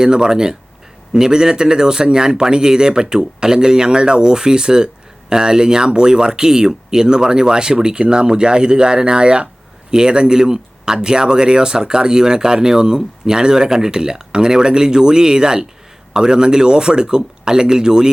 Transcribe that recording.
എന്ന് പറഞ്ഞ് നബിദിനത്തിന്റെ ദിവസം ഞാൻ പണി ചെയ്തേ പറ്റൂ, അല്ലെങ്കിൽ ഞങ്ങളുടെ ഓഫീസ് അല്ലെങ്കിൽ ഞാൻ പോയി വർക്ക് ചെയ്യും എന്ന് പറഞ്ഞ് വാശി പിടിക്കുന്ന മുജാഹിദുകാരനായ ഏതെങ്കിലും അധ്യാപകരെയോ സർക്കാർ ജീവനക്കാരനെയോ ഒന്നും ഞാനിതുവരെ കണ്ടിട്ടില്ല. അങ്ങനെ എവിടെയെങ്കിലും ജോലി ചെയ്താൽ അവരൊന്നെങ്കിൽ ഓഫ് എടുക്കും, അല്ലെങ്കിൽ ജോലി.